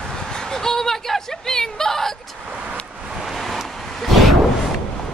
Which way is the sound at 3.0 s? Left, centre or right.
Centre.